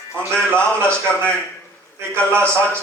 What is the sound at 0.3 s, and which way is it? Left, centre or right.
A man's voice, centre.